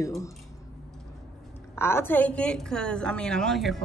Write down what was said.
I'll take it because, I mean, I'm only here for